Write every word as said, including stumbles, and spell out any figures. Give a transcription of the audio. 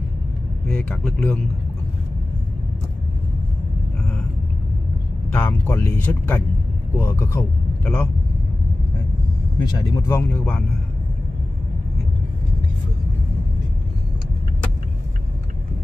Về các lực lượng à, trạm quản lý xuất cảnh của cửa khẩu Cha Lo. Đấy, mình sẽ đi một vòng cho các bạn.